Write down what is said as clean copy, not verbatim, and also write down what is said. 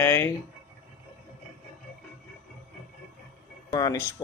One is.